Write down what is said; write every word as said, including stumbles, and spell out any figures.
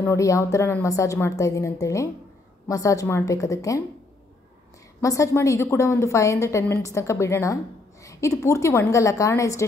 ನೋಡಿ ಯಾವ ಥರ ನಾನು ಮಸಾಜ್ ಮಾಡ್ತಾಯಿದ್ದೀನಿ ಅಂತೇಳಿ. ಮಸಾಜ್ ಮಾಡಬೇಕು ಅದಕ್ಕೆ. ಮಸಾಜ್ ಮಾಡಿ ಇದು ಕೂಡ ಒಂದು ಫೈವ್ ಇಂದ ಟೆನ್ ಮಿನಿಟ್ಸ್ ತನಕ ಬಿಡೋಣ. ಇದು ಪೂರ್ತಿ ಒಣಗಲ್ಲ, ಕಾರಣ ಇಷ್ಟೇ.